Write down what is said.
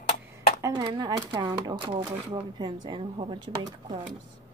And then I found a whole bunch of bobby pins and a whole bunch of makeup gloves.